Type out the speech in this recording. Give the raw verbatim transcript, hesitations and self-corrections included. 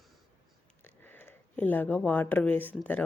ఇలాగ వాటర్ వేసిన తర్వాత.